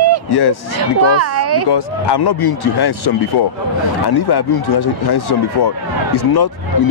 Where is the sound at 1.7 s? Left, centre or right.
Left.